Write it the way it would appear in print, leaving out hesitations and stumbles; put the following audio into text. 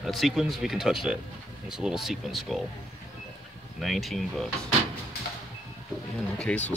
That sequins, we can touch that. It's a little sequin skull. 19 bucks. Yeah, okay, so